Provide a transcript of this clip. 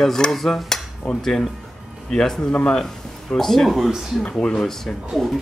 Soße und den, wie heißen sie nochmal? Röschen? Kohlröschen. Kohlröschen.